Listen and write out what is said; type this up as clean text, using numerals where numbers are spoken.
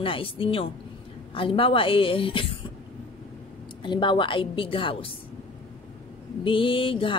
Nais ninyo. Halimbawa ay big house. Big